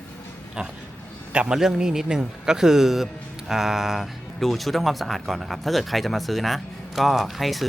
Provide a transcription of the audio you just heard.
อ่ะ กลับมาเรื่องนี้นิดนึงก็คือ ดูชุดทำความสะอาดก่อนนะครับ ถ้าเกิดใครจะมาซื้อนะ ก็ให้ซื้อ